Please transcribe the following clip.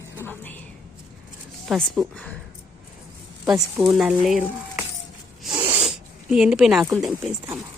పసుపు పసుపు నల్లేరు, ఎండిపోయిన ఆకులు తెంపేస్తాము.